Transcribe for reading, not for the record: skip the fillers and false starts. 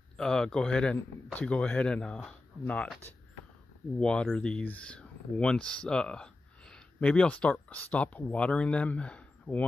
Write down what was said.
Go ahead and not water these once. Maybe I'll stop watering them.